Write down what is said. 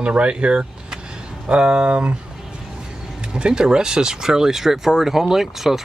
On the right here. I think the rest is fairly straightforward. HomeLink, so